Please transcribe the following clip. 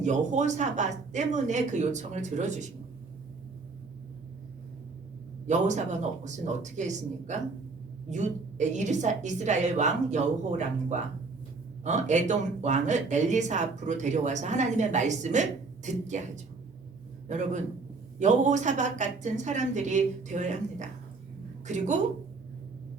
여호사밧 때문에 그 요청을 들어주신 거예요. 여호사밧은 어떻게 했습니까? 이스라엘 왕 여호람과 에돔 왕을 엘리사 앞으로 데려와서 하나님의 말씀을 듣게 하죠. 여러분, 여호사밧 같은 사람들이 되어야 합니다. 그리고